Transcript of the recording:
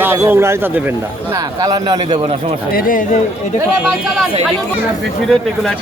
রং নাই তা দেবেন না। না, কালার নাহলে দেবো না, সমস্যা নেই। বেশি রেট এগুলো।